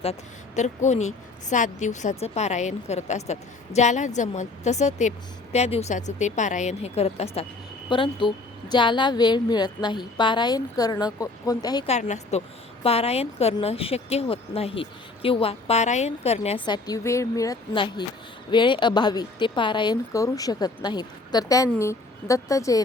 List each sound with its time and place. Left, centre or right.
0.0 s a woman's voice: left
11.9 s a woman's voice: left; by 22.8 s centre